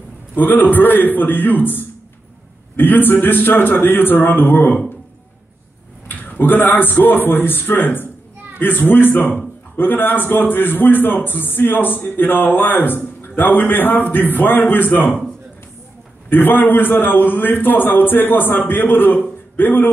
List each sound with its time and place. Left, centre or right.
0.4 s a man's voice: left
6.0 s a man's voice: left
16.3 s a man's voice: left